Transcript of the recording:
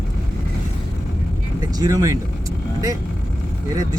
అంటే zero mind, అంటే వేరే.